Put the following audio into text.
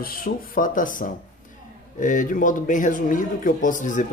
Sulfatação. De modo bem resumido, o que eu posso dizer